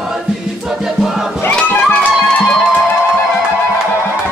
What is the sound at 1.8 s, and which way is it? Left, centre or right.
Music, centre.